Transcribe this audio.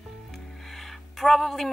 Probably.